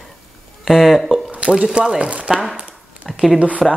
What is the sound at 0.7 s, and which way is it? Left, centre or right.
Mantra, centre.